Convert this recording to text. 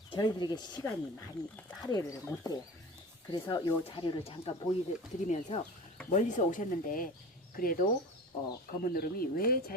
저희들에게 시간이 많이 할애를 못해요. 그래서 이 자료를 잠깐 보여드리면서 멀리서 오셨는데 그래도 검은 오름이 왜